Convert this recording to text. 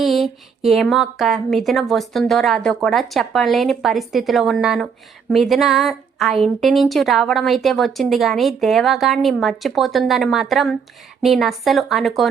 ఏమో అక్క, మిథున వస్తుందో రాదో కూడా చెప్పలేని పరిస్థితిలో ఉన్నాను. మిథున ఆ ఇంటి నుంచి రావడం అయితే వచ్చింది కానీ దేవగాడిని మర్చిపోతుందని మాత్రం నేను అస్సలు అనుకోను.